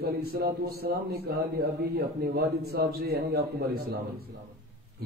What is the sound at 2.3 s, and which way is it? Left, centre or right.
Speech, right.